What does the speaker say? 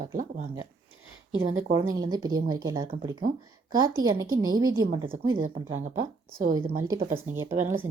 பார்க்கலாம் வாங்க. இது வந்து குழந்தைங்கலேருந்து பெரியவங்க வரைக்கும் எல்லாருக்கும் பிடிக்கும். கார்த்திகை அன்னைக்கு நெய்வேத்தியம் பண்ணுறதுக்கும் இதை பண்ணுறாங்கப்பா. ஸோ இது மல்டி பர்பஸ், நீங்கள் எப்போ வேணாலும்.